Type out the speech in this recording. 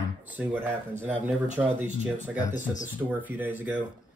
See what happens. And I've never tried these chips. I got this at the store a few days ago.